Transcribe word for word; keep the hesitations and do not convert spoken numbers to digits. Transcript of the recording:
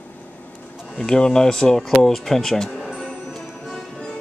We give it a nice little closed pinching.